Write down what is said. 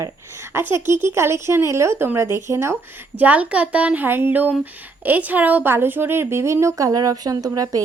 আচ্ছা, কি কি কালেকশন এলো তোমরা দেখে নাও। জাল কাতান, হ্যান্ডলুম, এছাড়াও বালুচরীর বিভিন্ন কালার অপশন তোমরা পেয়ে।